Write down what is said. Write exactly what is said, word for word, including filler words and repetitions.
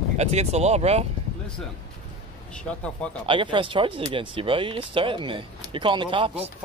That's against the law, bro. Listen. Shut the fuck up. I can press charges against you, bro. You just threatened me. You're calling the cops. Go.